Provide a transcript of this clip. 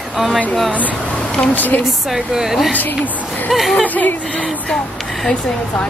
Oh my god. Oh jeez, so good. Oh jeez. Oh jeez, it doesn't stop. Are you sitting inside?